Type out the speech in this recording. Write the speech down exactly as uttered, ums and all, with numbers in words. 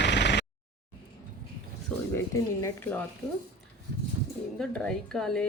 So ఇవైతే నిన్నటి cloth, ఏందో డ్రై కాలే.